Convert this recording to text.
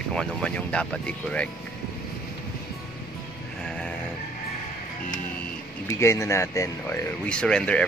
Kung ano man yung dapat i-correct. Ibigay na natin or we surrender.